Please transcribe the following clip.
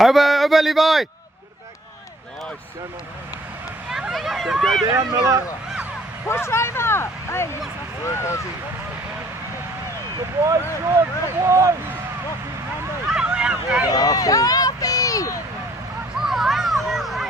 Over, over, Levi. Nice. Go, go down, Miller. Push over. Hey, Good boy, Sean. Good boy. Go, Alfie.